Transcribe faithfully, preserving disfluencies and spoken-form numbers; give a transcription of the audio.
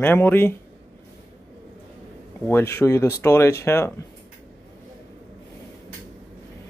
Memory. We'll show you the storage here.